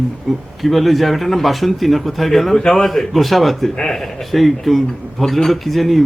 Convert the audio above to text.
কি বলে ওই জায়গাটার নাম, বাসন্তী না কোথায় গেলাম, গোসাবাতে। সেই ভদ্রলোক কি জানি।